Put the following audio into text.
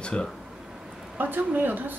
测。哦，这样没有，它是。